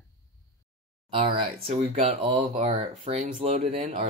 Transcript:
All right, so we've got all of our frames loaded in, our